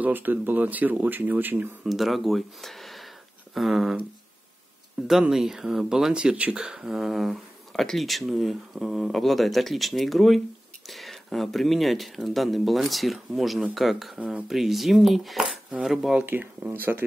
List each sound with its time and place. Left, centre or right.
0.0 s speech: right
1.9 s speech: centre
5.0 s speech: centre
5.3 s speech: centre
6.1 s speech: right
6.8 s speech: centre
16.3 s speech: right